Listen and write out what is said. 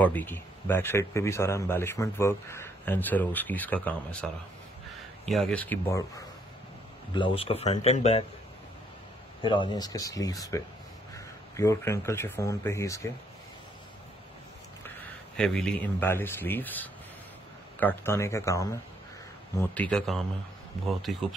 Body की back side पे भी सारा embellishment work and Swarovski इसका काम है सारा। ये आगे इसकी ब्लाउज का front end back. फिर आ जाए इसके स्लीव्स पे, pure crinkle chiffon पे ही इसके heavily embellish sleeves, कटताने का काम है, मोती का काम है, बहुत ही खूब।